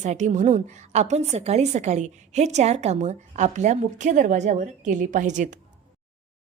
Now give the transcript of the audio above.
साठी म्हणून आपण सकाळी सकाळी हे चार कामं आपल्या मुख्य दरवाजावर केली पाहिजेत.